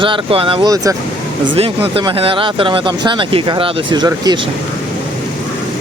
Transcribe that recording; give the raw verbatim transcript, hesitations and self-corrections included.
Жарко, а на вулицях з вимкнутими генераторами там ще на кілька градусів жаркіше.